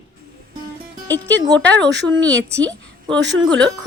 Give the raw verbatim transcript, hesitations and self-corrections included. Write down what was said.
একটি গোটা রসুন নিয়েছি, রসুনগুলোর।